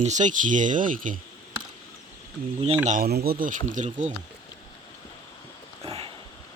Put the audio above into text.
있어 기예요 이게. 문양 나오는 것도 힘들고.